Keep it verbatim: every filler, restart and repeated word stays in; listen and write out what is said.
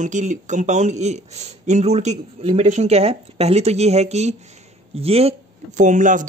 की compound in rule की limitation क्या है? पहली तो ये है कि ये फॉर्मूला।